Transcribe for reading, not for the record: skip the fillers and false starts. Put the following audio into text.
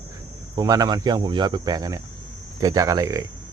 ผมว่าน้ำมันเครื่องผมย้อยแปลกๆกันเนี่ย เกิดจากอะไรเอ่ย